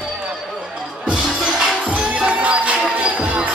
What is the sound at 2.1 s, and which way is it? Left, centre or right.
Music, right.